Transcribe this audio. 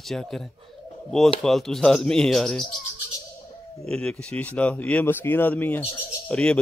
Check करें, बहुत फालतू सा आदमी है यार ये। कशीश ना, ये मस्कीन आदमी है और ये।